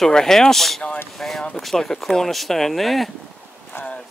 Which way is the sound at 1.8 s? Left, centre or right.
Centre.